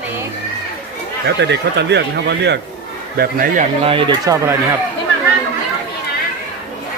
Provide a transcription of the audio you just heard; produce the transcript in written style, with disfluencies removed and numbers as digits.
แล้วแต่เด็กเขาจะเลือกนะครับว่าเลือกแบบไหนอย่างไรเด็กชอบอะไรนะครับ นี่มาม่าตรงนี้ก็มีนะ